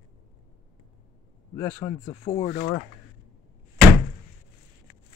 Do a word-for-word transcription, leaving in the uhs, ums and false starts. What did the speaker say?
This one's the four door.